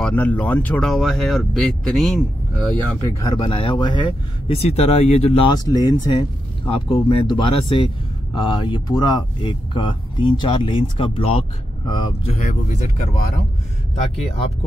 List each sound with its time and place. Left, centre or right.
0.0 s speech: centre
2.9 s speech: centre; by 12.9 s left
13.9 s speech: left